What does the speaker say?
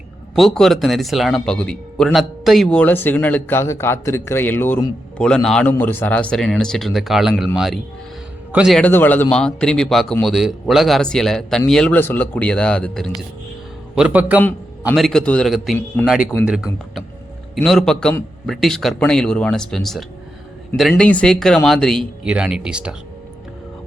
போக்குவரத்து நெரிசலான பகுதி. ஒரு நத்தை போல சிக்னலுக்காக காத்திருக்கிற எல்லோரும் போல நானும் ஒரு சராசரி நினச்சிட்டு இருந்த காலங்கள் மாறி கொஞ்சம் இடது வலதுமா திரும்பி பார்க்கும்போது உலக அரசியலை தன் இயல்பில் சொல்லக்கூடியதாக அது தெரிஞ்சுது. ஒரு பக்கம் அமெரிக்க தூதரகத்தின் முன்னாடி குவிந்திருக்கும் கூட்டம், இன்னொரு பக்கம் பிரிட்டிஷ் கற்பனையில் உருவான ஸ்பென்சர். இந்த ரெண்டையும் சேர்க்கிற மாதிரி இரானி டீ ஸ்டார்.